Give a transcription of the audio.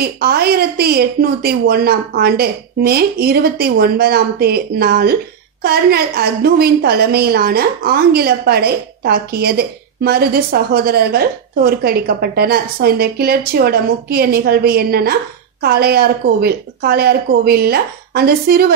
1801ஆம் ஆண்டு மே 29ஆம் நாள் கர்னல் அக்னுவின் தலைமையிலான ஆங்கில படை தாக்கியது. மருது சகோதரர்கள் தோற்கடிக்கப்பட்டனர். ஸோ இந்த கிளர்ச்சியோட முக்கிய நிகழ்வு என்னன்னா காளையார் கோவிலில் அந்த சிறுவர்.